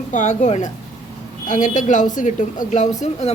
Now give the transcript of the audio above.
പാകമാണ്. അങ്ങനത്തെ ഗ്ലൗസ് കിട്ടും. ഗ്ലൗസും.